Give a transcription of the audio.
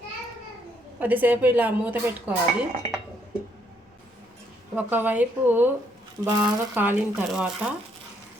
కొద్దిసేపు ఇలా మూత పెట్టుకోవాలి. ఒకవైపు బాగా కాలిన తర్వాత.